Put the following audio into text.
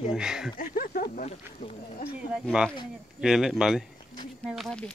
ဘၣ်, က့ၤလၢဘၣ်လံ.